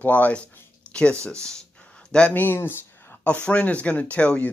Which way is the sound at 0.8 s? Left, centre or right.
Centre.